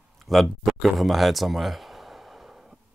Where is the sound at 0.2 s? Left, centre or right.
Centre.